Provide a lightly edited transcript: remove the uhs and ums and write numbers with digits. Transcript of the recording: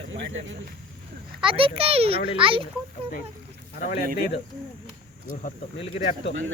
ಅದಕ್ಕೆ ಅಲ್ಲಿ. ಅರವಳಿ 15, ನೀಲಗಿರಿ 10.